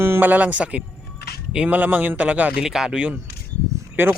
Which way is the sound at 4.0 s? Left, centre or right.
Right.